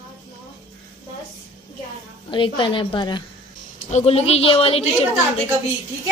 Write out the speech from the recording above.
और एक पहना है 12। और गोलू की ये वाली टी शर्ट कभी, ठीक है।